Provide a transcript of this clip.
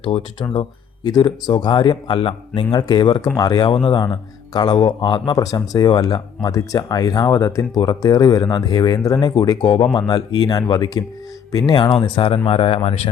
തോറ്റിട്ടുണ്ടോ? ഇതൊരു സ്വകാര്യം അല്ല, നിങ്ങൾക്കേവർക്കും അറിയാവുന്നതാണ്. കളവോ ആത്മപ്രശംസയോ അല്ല. മതിച്ച ഐരാവതത്തിൻ പുറത്തേറി വരുന്ന ദേവേന്ദ്രനെ കൂടി കോപം വന്നാൽ ഈ ഞാൻ വധിക്കും. പിന്നെയാണോ നിസ്സാരന്മാരായ മനുഷ്യൻ?